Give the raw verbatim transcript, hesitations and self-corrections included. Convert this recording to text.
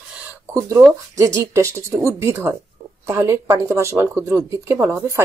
ক্ষুদ্র যে জীবটা সেটা যদি উদ্ভিদ হয় তাহলে পানিতে ভাসমান ক্ষুদ্র উদ্ভিদকে বলা হবে।